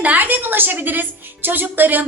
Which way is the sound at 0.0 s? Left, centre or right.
Right.